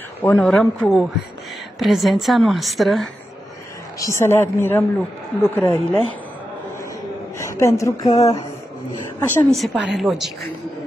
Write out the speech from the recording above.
Onorăm cu prezența noastră și să le admirăm lucrările, pentru că așa mi se pare logic.